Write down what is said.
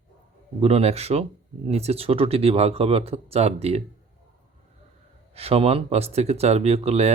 গুণন 100, নিচে ছোটোটি দিয়ে ভাগ হবে অর্থাৎ 4 দিয়ে, সমান 5 থেকে 4 বিয়োগ করলে।